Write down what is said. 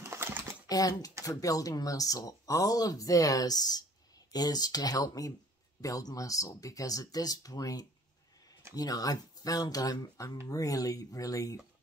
And for building muscle. All of this is to help me build muscle, because at this point, you know, I've found that I'm really, really